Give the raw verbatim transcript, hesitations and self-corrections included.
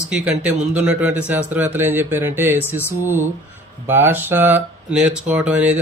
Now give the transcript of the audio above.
కంటే ముందున్నటువంటి శాస్త్రవేత్తలు ఏం చెప్పారంటే, శిశువు భాష నేర్చుకోవటం అనేది.